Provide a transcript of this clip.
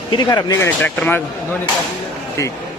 किती खराब निघाले ट्रॅक्टर माग? ठीक.